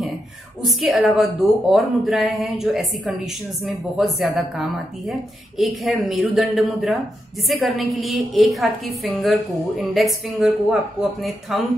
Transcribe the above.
है। उसके अलावा दो और मुद्राएं हैं जो ऐसी कंडीशंस में बहुत ज्यादा काम आती है। एक है मेरुदंड मुद्रा, जिसे करने के लिए एक हाथ की फिंगर को, इंडेक्स फिंगर को आपको अपने थंब